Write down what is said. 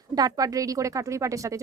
ডাট পাট রেডি করে কাটুরি পাটের সাথে।